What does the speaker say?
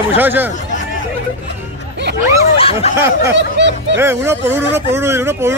Muchacha. Uno por uno, uno por uno, uno por uno.